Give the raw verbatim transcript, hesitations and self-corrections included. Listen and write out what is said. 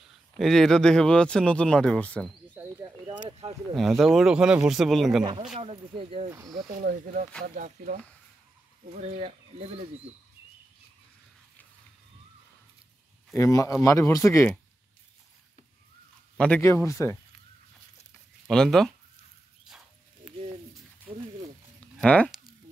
এই যে এটা দেখে বোঝা যাচ্ছে নতুন মাটি ভরছেন। হ্যাঁ, তা ওই ওখানে ভরছে বললেন কেন? এই মাটি ভরছে কে? মাটি কে ভরছে বলেন তো? হ্যাঁ।